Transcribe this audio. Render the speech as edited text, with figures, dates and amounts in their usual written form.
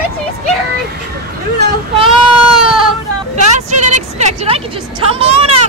Pretty scary. Oh, faster than expected. I could just tumble on out.